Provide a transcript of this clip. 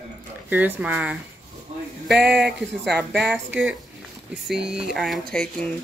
Here's my bag. This is our basket. You see, I am taking